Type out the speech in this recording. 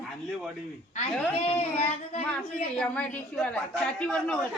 आणली बॉडी मी. मग असू दे, MIDC वाला छातीवर.